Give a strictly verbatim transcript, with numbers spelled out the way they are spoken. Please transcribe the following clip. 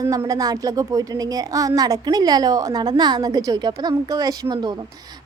നമ്മുടെ നാട്ടിലൊക്കെ പോയിട്ടുണ്ടെങ്കിൽ ആ നടക്കണില്ലല്ലോ, നടന്നാന്നൊക്കെ ചോദിക്കും. അപ്പോൾ നമുക്ക് വിഷമം തോന്നും.